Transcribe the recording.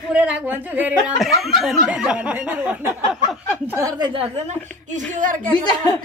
पुरै राख भन्छु, फेरि राम्रो झर्दै झर्दैन, झर्दै झर्दैन कि सुगर।